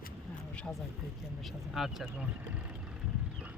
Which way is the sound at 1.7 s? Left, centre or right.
Centre.